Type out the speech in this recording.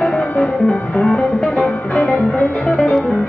(no speech)